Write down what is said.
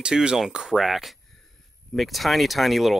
Twos on crack. Make tiny, tiny little